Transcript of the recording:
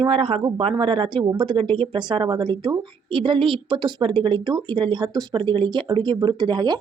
ಶನಿವಾರ ಹಾಗೂ ಭಾನುವಾರ ರಾತ್ರಿ 9 ಗಂಟೆಗೆ ಪ್ರಸಾರವಾಗಲಿದ್ದು, ಇದರಲ್ಲಿ 20 ಸ್ಪರ್ಧಿಗಳಿದ್ದು, ಇದರಲ್ಲಿ 10 ಸ್ಪರ್ಧಿಗಳಿಗೆ ಅಡುಗೆ ಬರುತ್ತದೆ. ಹಾಗೆ.